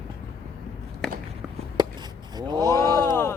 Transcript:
오.